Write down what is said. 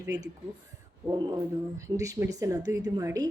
Ayurvedic, ಅದು English medicine ಅದು ಇದು ಮಾಡಿ.